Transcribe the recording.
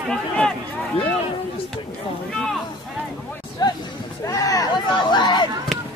Yeah.